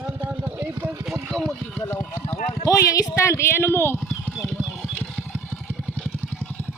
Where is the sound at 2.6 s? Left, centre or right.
Left.